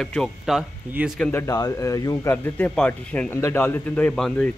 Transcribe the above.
चौकटा ये इसके अंदर डाल यूँ कर देते हैं, पार्टीशन अंदर डाल देते हैं तो ये बंद हो।